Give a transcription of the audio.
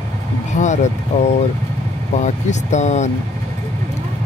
भारत और पाकिस्तान।